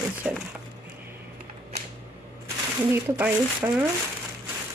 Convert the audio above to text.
Siya lahat. Dito tayo sa